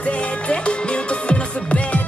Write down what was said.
てミュートするのすべ。